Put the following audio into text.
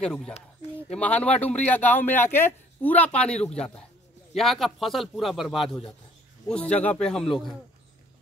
रुक जाता है। ये महानवा डुमरिया गांव में आके पूरा पानी रुक जाता है, यहाँ का फसल पूरा बर्बाद हो जाता है। उस जगह पे हम लोग हैं।